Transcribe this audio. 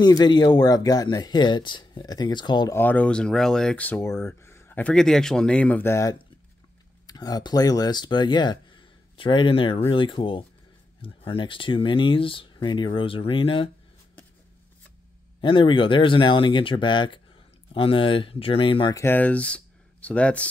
Video where I've gotten a hit. I think it's called Autos and Relics, or I forget the actual name of that playlist, but yeah, it's right in there. Really cool. Our next two minis, Randy Arozarena. And there we go. There's an Allen and Ginter back on the German Marquez. So that's